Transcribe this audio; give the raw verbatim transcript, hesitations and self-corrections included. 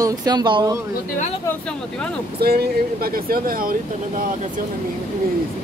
Producción, vamos. Motivando, producción, motivando. Estoy en, en vacaciones ahorita, me han dado vacaciones mi, mi,